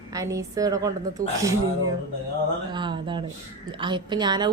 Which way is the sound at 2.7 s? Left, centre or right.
Centre.